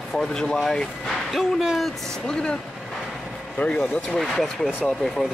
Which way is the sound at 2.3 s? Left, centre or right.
Centre.